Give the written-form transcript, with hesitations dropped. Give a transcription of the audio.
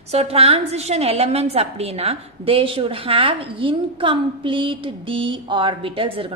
So transition elements அப்படின்னா they should have incomplete d orbitals இருக்கணும்.